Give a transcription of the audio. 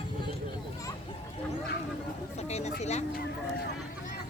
Sakay na sila?